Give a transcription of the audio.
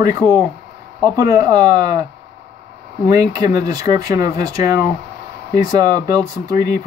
Pretty cool. I'll put a link in the description of his channel. He's built some 3D